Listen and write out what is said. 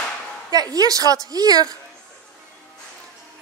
Ja, hier schat, hier.